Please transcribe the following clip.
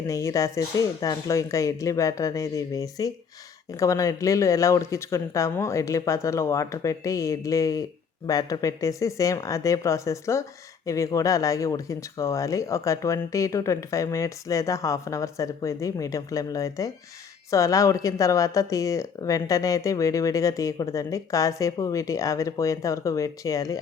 నెయ్యి రాసేసి దాంట్లో ఇంకా ఇడ్లీ బ్యాటర్ అనేది వేసి, ఇంకా మనం ఇడ్లీలు ఎలా ఉడికించుకుంటామో ఇడ్లీ పాత్రలో వాటర్ పెట్టి ఇడ్లీ బ్యాటర్ పెట్టేసి సేమ్ అదే ప్రాసెస్లో ఇవి కూడా అలాగే ఉడికించుకోవాలి. ఒక 20 to 25 minutes లేదా half an hour సరిపోయింది మీడియం ఫ్లేమ్లో అయితే. సో అలా ఉడికిన తర్వాత వెంటనే అయితే వేడివేడిగా తీయకూడదండి. కాసేపు వీటి ఆవిరిపోయేంత వరకు వెయిట్ చేయాలి.